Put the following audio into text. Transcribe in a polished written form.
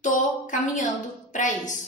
Tô caminhando para isso.